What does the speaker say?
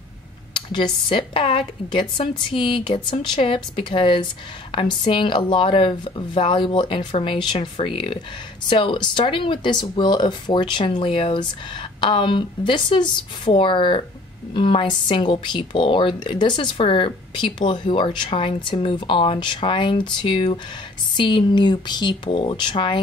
Just sit back, get some tea, get some chips, because I'm seeing a lot of valuable information for you. So starting with this Wheel of Fortune, Leos, this is for my single people, or this is for people who are trying to move on, trying to see new people, trying